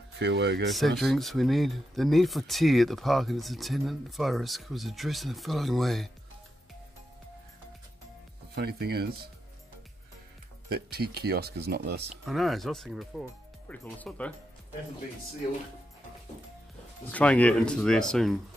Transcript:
Fair way to go. Safe drinks we need. The need for tea at the park and its attendant fire risk was addressed in the following way. The funny thing is, that tea kiosk is not this. I know, as I was thinking before. Pretty cool spot though. Hasn't been sealed. We'll try and get into there soon.